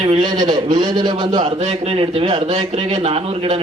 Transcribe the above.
ವಿಳ್ಯದೆಲೆ ಬಂದು ಅರ್ಧ ಎಕರೆ ನೆಡ್ತೀವಿ. ಅರ್ಧ ಎಕರೆಗೆ 400 ಗಿಡ.